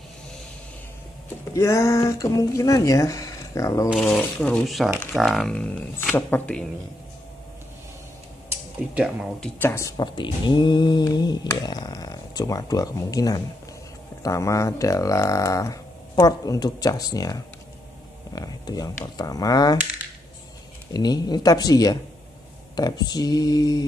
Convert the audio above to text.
Ya kemungkinan ya kalau kerusakan seperti ini tidak mau dicas seperti ini ya cuma dua kemungkinan. Pertama adalah port untuk casnya. Nah, itu yang pertama. Ini Type C ya, Type C.